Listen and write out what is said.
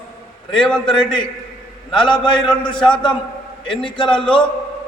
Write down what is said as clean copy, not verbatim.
రేవంత్ రెడ్డి 42% ఎన్నికలలో.